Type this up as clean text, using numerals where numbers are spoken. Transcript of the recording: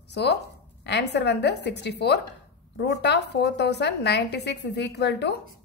So answer வந்து 64. Root of 4096 is equal to